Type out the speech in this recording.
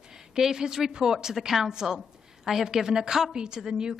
gave his report to the council. I have given a copy to the new